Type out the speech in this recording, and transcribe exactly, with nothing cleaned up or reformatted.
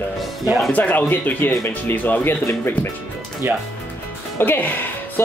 Yeah. Besides, I'll get to here eventually, so I'll get to limit break eventually. So. Yeah. Okay.